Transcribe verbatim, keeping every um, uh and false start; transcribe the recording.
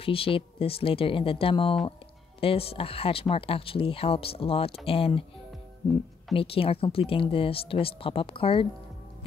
Appreciate this later in the demo. This hatch mark actually helps a lot in making or completing this twist pop-up card.